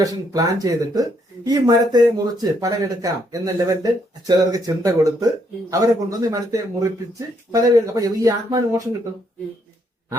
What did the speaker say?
Plan ചെയ്തിട്ട് ഈ മരത്തെ മുറിച്ച് പലകെടുക്കാം എന്ന ലെവലില് ചിലർക്ക് ചിന്ത കൊടുത്ത് അവരെ കൊണ്ടുവന്ന് ഈ മരത്തെ മുറിപ്പിച്ച് പലകെടുക്കാം. അപ്പൊ ഈ ആത്മാവിന് മോക്ഷം കിട്ടും.